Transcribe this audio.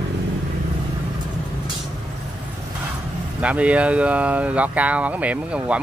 Làm gì gọt cao mà cái mềm quặm.